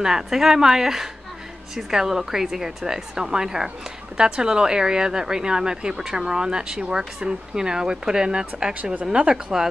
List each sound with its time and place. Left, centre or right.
0.0 s a woman's voice: centre